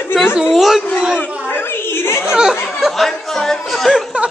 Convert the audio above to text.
There's one more. Can we eat it? High five.